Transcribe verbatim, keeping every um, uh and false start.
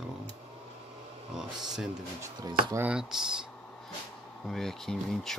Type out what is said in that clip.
Ó, cento e vinte e três watts. Vamos ver aqui em vinte.